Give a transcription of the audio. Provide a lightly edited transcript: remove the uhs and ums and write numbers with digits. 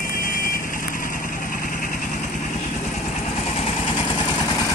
(no speech)